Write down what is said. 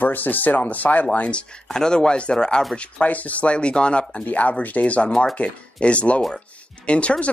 versus sit on the sidelines, and otherwise that our average price has slightly gone up and the average days on market is lower. In terms of